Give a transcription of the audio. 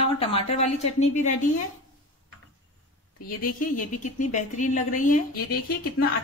और टमाटर वाली चटनी भी रेडी है। तो ये देखिए, ये भी कितनी बेहतरीन लग रही है। ये देखिए कितना।